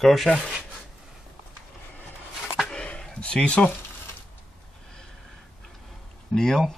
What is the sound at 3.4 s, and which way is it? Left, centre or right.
Speech, left.